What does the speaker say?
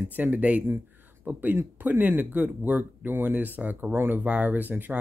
Intimidating, but been putting in the good work during this coronavirus and trying.